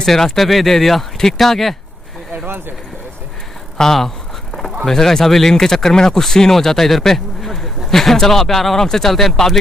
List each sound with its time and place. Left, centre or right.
0.0 s speech: centre
2.3 s a sound: right
3.8 s speech: centre